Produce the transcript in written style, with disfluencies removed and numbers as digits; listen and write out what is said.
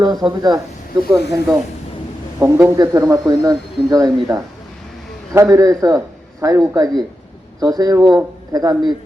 소비자 주권 행동 공동대표를 맡고 있는 김정아입니다. 3.15에서 4.19까지 조선일보 폐간 및